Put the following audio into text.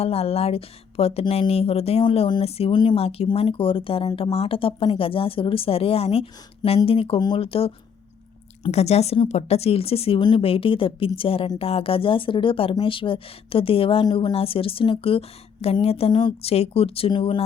అల్లాడిపోతున్నాయి. నీ హృదయంలో ఉన్న శివుణ్ణి మాకిమ్మని కోరుతారంట. మాట తప్పని గజాసురుడు సరే అని నందిని కొమ్ములతో గజాసురుని పొట్ట చీల్చి శివుణ్ణి బయటికి తెప్పించారంట. ఆ గజాసురుడు పరమేశ్వరుతో, దేవా, నువ్వు నా శిరస్సునకు గణ్యతను చేకూర్చు. నువ్వు నా